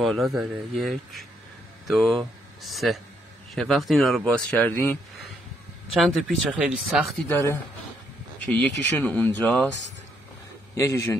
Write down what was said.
بالا داره، 1 2 3، که وقتی اینا رو باز کردیم چند تا پیچ خیلی سختی داره که یکیشون اونجاست، یکیشون.